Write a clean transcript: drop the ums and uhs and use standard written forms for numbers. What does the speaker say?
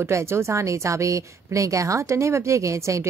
အတွက် စူးစမ်းနေကြပြီး ဘလင်ကန်ဟာ တနေ့မပြည့်ခင်အချိန်တွ